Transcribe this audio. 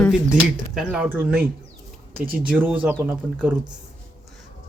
ती धीट, त्यांना वाटलं नाही, त्याची जिरूच आपण आपण करूच.